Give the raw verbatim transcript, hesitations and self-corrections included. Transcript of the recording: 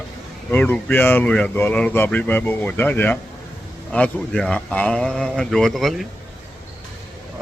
તો રૂપિયા આલું યાર, ડોલર તો આપણી પાસે બહુ ઓછા છે. આ શું છે? આ આ જોવો તો ખાલી.